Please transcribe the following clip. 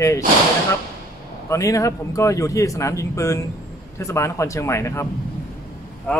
อีกเช่นเคยนะครับ ตอนนี้นะครับผมก็อยู่ที่สนามยิงปืนเทศบาลนครเชียงใหม่นะครับ